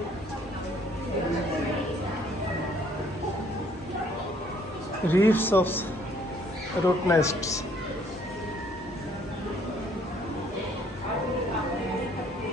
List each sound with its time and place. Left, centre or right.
5.0 s a man's voice: centre